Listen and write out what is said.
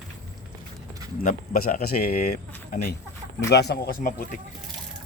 Nabasa kasi, ano eh, nugasan ko kasi maputik.